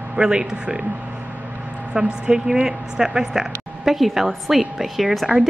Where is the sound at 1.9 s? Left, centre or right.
Centre.